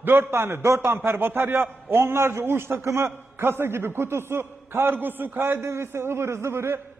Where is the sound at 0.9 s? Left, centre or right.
Right.